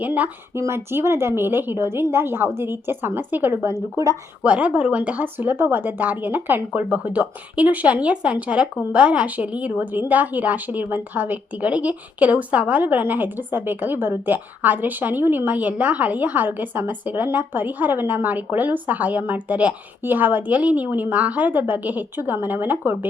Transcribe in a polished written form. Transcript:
ನಿಮ್ಮ ಜೀವನದ ಮೇಲೆ ಇಡೋದ್ರಿಂದ ಯಾವುದೇ ರೀತಿಯ ಸಮಸ್ಯೆಗಳು ಬಂದರೂ ಕೂಡ ಹೊರಬರುವಂತಹ ಸುಲಭವಾದ ದಾರಿಯನ್ನು ಕಂಡುಕೊಳ್ಬಹುದು. ಇನ್ನು ಶನಿಯ ಸಂಚಾರ ಕುಂಭ ರಾಶಿಯಲ್ಲಿ ಇರೋದ್ರಿಂದ ಈ ರಾಶಿಯಲ್ಲಿರುವಂತಹ ವ್ಯಕ್ತಿಗಳಿಗೆ ಕೆಲವು ಸವಾಲುಗಳನ್ನು ಎದುರಿಸಬೇಕಾಗಿ ಬರುತ್ತೆ. ಆದರೆ ಶನಿಯು ನಿಮ್ಮ ಎಲ್ಲ ಹಳೆಯ ಆರೋಗ್ಯ ಸಮಸ್ಯೆಗಳನ್ನು ಪರಿಹಾರವನ್ನು ಮಾಡಿಕೊಳ್ಳಲು ಸಹಾಯ ಮಾಡ್ತಾರೆ. ಈ ಅವಧಿಯಲ್ಲಿ ನೀವು ನಿಮ್ಮ ಆಹಾರದ ಬಗ್ಗೆ ಹೆಚ್ಚು ಗಮನವನ್ನು ಕೊಡಬೇಕು.